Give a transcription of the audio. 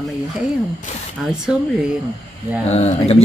Mày thấy không? Ở xóm riềng. Dạ. Trong.